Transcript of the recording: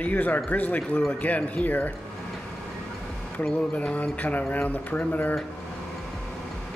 Use our Grizzly glue again here. Put a little bit on kind of around the perimeter.